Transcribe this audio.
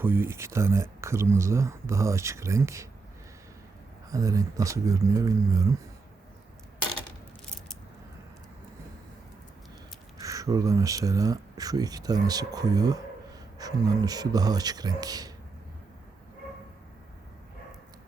Koyu iki tane kırmızı, daha açık renk. Hani renk nasıl görünüyor bilmiyorum. Şurada mesela şu iki tanesi koyu. Şunların üstü daha açık renk.